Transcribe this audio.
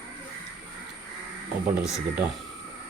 Open terrace കേട്ടോ.